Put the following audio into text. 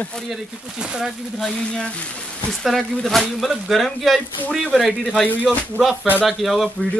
और ये देखिए कुछ इस तरह की भी दिखाई हुई है, इस तरह की भी दिखाई हुई है, मतलब गर्म की आई पूरी वैरायटी दिखाई हुई है और पूरा फायदा किया हुआ वीडियो।